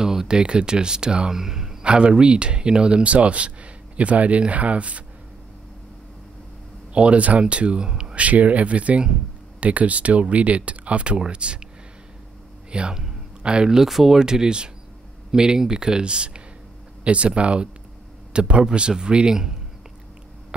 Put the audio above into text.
So they could just have a read themselves. If I didn't have all the time to share everything, they could still read it afterwards. Yeah, I look forward to this meeting because it's about the purpose of reading.